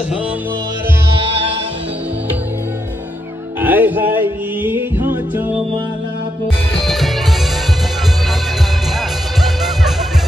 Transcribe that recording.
हमरा। आय हाय ढाँचो माला।